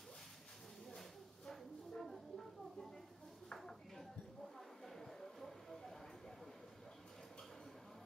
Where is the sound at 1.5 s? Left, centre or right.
Centre.